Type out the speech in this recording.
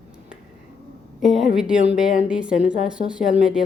Eğer videomu beğendiyseniz sosyal medya